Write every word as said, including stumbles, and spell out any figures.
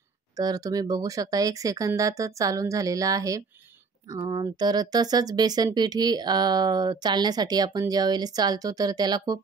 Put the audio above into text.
तर तुम्ही बघू शकता एक सेकंदातच चालून झालेलं आहे. तर तसंच बेसन पीठ ही चालण्यासाठी आपण ज्यावेळेस चालतो तर त्याला खूप.